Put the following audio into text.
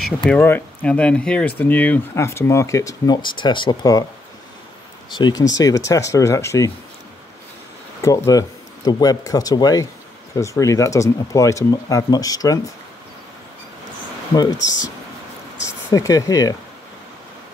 Should be all right. And then here is the new aftermarket not Tesla part. So you can see the Tesla has actually got the web cut away, because really that doesn't apply to add much strength. But it's thicker here.